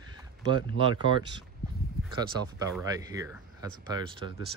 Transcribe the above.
But a lot of carts cuts off about right here, as opposed to this.